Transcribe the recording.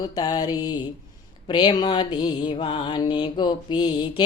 તારી પ્રેમ દીવાની ગોપી.